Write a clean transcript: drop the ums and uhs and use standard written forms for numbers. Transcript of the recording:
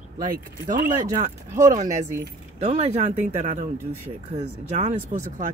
Like, don't let John, hold on, Nezzy. Don't let John think that I don't do shit, because John is supposed to clock